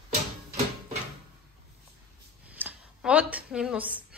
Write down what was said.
Вот минус.